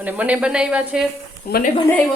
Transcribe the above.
અને મને બનાવ્યા છે, મને બનાવ્યો.